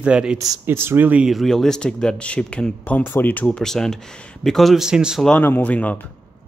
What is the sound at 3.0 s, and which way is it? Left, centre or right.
Speech, left.